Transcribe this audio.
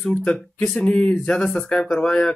Suit तक किसने ज्यादा सब्सक्राइब करवाया।